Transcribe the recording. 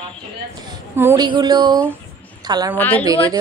মুড়িগুলো থালার মধ্যে বেড়ে।